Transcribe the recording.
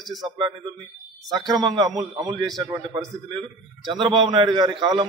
Sub plan నిధుల్ని సక్రమంగా అమలు చేసినటువంటి పరిస్థితి లేదు. చంద్రబాబు నాయుడు గారి కాలం.